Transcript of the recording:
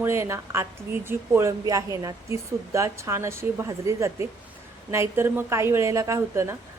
ना आतली जी कोळंबी आहे ना तीसुद्धा छान अशी भाजली जाते. नाहीतर मग काही वेळेला काय होतं ना.